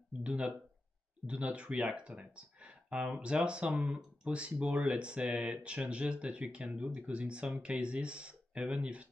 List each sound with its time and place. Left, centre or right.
1.2 s speech: right